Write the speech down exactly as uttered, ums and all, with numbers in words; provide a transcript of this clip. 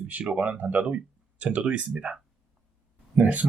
C로 가는 단자도 젠더도 있습니다. 네.